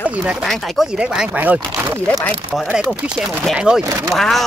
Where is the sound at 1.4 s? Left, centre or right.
Right.